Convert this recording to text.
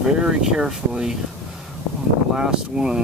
Very carefully on the last one.